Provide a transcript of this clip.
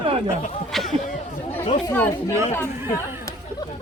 Dosłownie.